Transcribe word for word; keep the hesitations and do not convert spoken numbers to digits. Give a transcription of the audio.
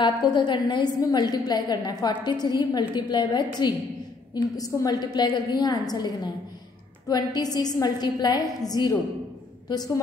आपको क्या करना है, इसमें मल्टीप्लाई करना है। Forty three multiply by three, इन इसको मल्टीप्लाई करके यहाँ आंसर लिखना है। Twenty six multiply zero, तो इसको।